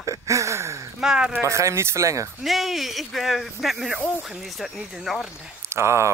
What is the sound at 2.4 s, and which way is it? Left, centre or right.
Speech, centre.